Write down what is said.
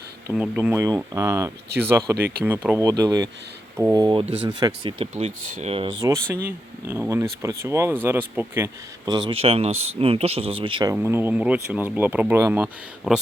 Тому, думаю, ті заходи, які ми проводили по дезінфекції теплиць з осені, вони спрацювали. Зараз поки, бо зазвичай у нас, ну не то, що зазвичай, у минулому році у нас була проблема в